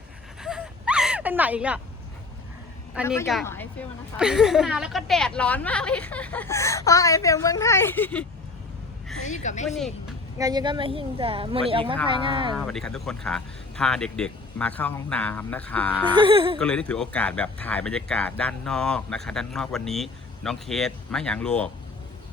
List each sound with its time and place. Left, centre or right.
0.4 s a sound: centre
2.9 s a woman's voice: centre
9.3 s a woman's voice: left
9.6 s speech: centre
10.3 s a woman's voice: centre
12.5 s speech: centre
16.1 s a woman's voice: centre
16.6 s speech: centre